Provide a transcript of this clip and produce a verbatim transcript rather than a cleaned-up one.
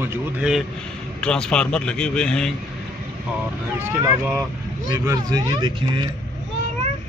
मौजूद है, ट्रांसफार्मर लगे हुए हैं। और इसके अलावा व्यूअर्स ये देखें।